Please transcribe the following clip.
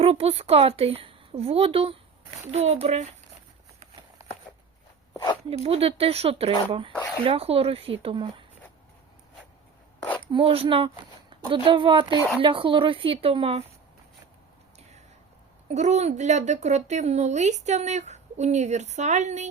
Пропускати воду добре. І буде те, що треба для хлорофітума. Можна додавати для хлорофітума ґрунт для декоративно-листяних, універсальний.